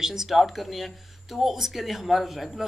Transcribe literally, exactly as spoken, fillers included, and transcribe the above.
Start करनी है, तो वो उसके लिए हमारा रेगुलर।